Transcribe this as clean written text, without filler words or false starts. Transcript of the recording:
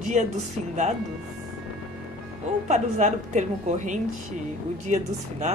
Dia dos Findados? Ou, para usar o termo corrente, o Dia dos Finados?